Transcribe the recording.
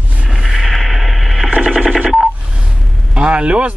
Алло.